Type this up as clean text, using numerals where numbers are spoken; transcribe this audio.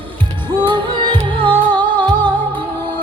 불러.